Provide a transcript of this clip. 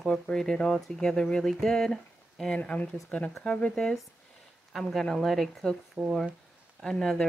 Incorporate it all together really good, and I'm just going to cover this. I'm going to let it cook for another